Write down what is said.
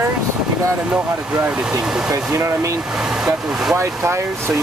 You gotta know how to drive the thing because, you know what I mean? Got those wide tires, so you